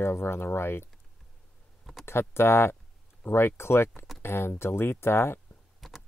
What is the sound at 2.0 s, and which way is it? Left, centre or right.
Speech, left.